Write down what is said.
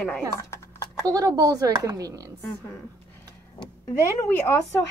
Yeah. The little bowls are a convenience. Mm-hmm. Then we also